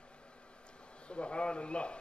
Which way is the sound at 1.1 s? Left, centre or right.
Left.